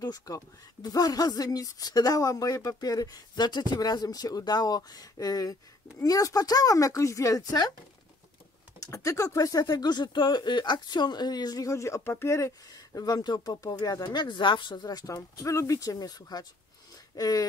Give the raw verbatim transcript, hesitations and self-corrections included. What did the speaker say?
Serduszko. Dwa razy mi sprzedała moje papiery, za trzecim razem się udało. Nie rozpaczałam jakoś wielce, tylko kwestia tego, że to Action, jeżeli chodzi o papiery, wam to popowiadam, jak zawsze zresztą, wy lubicie mnie słuchać.